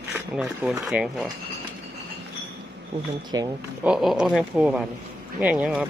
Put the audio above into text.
มันปูนแข็งหัว ปูนมันแข็ง โอ้ โอ้ โอ้ แมงภู่บาดนี้ แมงหยังวะ